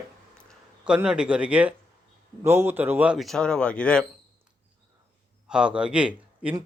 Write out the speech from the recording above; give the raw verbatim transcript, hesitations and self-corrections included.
ಕನ್ನಡಿಗರಿಗೆ ನೋವು ತರುವ ವಿಚಾರವಾಗಿದೆ. ಹಾಗಾಗಿ.